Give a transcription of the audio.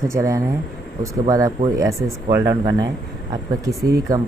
चले आना है। उसके बाद आपको ऐसे स्क्रॉल डाउन करना है। आपका किसी भी